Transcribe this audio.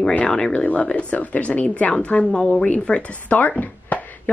Right now, and I really love it. So if there's any downtime while we're waiting for it to start,